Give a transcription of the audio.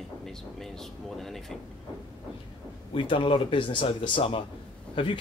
Means more than anything. We've done a lot of business over the summer. Have you